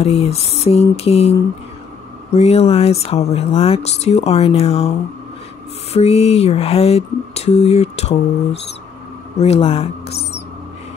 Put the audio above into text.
Is sinking. Realize how relaxed you are now. Free your head to your toes. Relax.